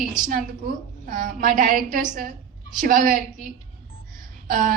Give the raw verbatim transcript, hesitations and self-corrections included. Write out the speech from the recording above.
ఇచ్చినందుకు ఆ, మా డైరెక్టర్ సార్ శివ గారికి. ఆ,